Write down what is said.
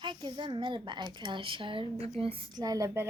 Herkese merhaba arkadaşlar. Bugün sizlerle beraber